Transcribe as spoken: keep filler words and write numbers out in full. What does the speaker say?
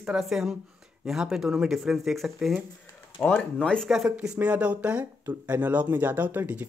तरह से हम यहाँ पे दोनों में डिफरेंस देख सकते हैं। और नॉइज़ का इफेक्ट किस में ज़्यादा होता है, तो एनालॉग में ज़्यादा होता है, डिजिटल।